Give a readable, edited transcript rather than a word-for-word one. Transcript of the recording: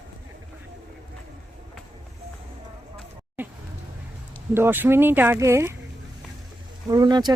10 minute আগে অরুণাচল।